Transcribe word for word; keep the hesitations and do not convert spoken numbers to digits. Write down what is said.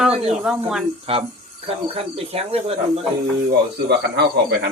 ว้าดีเว้าม่วน ครับ คันคันไปแข็งเลยเพิ่น ครับ บ่ได้ คือว่าซื้อว่าคันเฮาเข้าไปหัน